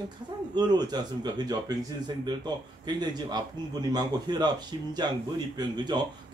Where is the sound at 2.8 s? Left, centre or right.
Centre.